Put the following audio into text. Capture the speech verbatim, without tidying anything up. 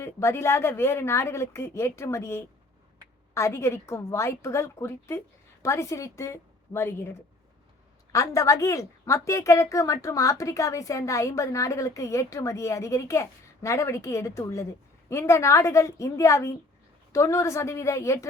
பதிலாக வேறு நாடுகளுக்கு ஏற்றுமதியை அதிகரிக்கும் வாய்ப்புகள் குறித்து பரிசீலித்து வருகிறது. அந்த வகையில் மத்திய கிழக்கு மற்றும் ஆப்பிரிக்காவை சேர்ந்த ஐம்பது நாடுகளுக்கு ஏற்றுமதியை அதிகரிக்க நடவடிக்கை எடுத்து உள்ளது. இந்த நாடுகள் இந்தியாவின் தொண்ணூறு சதவீத ஏற்று.